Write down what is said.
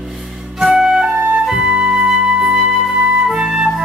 (no speech)